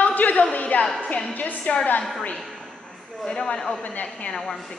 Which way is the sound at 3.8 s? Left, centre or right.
Left.